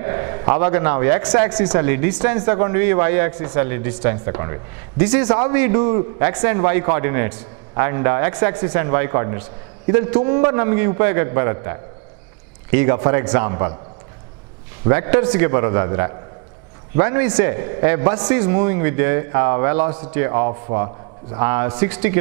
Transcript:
ಆವಾಗ ನಾವು X ಆಕ್ಸಿಸಲ್ಲಿ distance ತಗೊಂಡ್ವಿ, ವೈ ಆಕ್ಸಿಸಲ್ಲಿ ಡಿಸ್ಟೆನ್ಸ್ ತಗೊಂಡ್ವಿ. This is how we do x and y coordinates and x axis and y coordinates. ಇದರಲ್ಲಿ ತುಂಬ ನಮಗೆ ಉಪಯೋಗಕ್ಕೆ ಬರುತ್ತೆ. ಈಗ ಫಾರ್ ಎಕ್ಸಾಂಪಲ್ ವೆಕ್ಟರ್ಸ್ಗೆ ಬರೋದಾದರೆ, when we say a bus is moving with a velocity of 60.